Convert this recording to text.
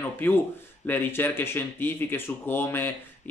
Più le ricerche scientifiche su come